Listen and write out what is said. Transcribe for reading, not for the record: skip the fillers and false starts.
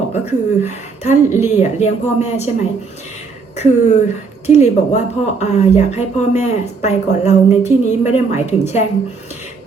ก็คือถ้าลีอะเลี้ยงพ่อแม่ใช่ไหม คือที่ลีบอกว่าพ่ออยากให้พ่อแม่ไปก่อนเราในที่นี้ไม่ได้หมายถึงแช่ง